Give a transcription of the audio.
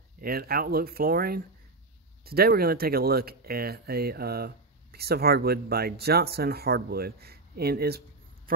At Outlook Flooring. Today we're going to take a look at a piece of hardwood by Johnson Hardwood, and it's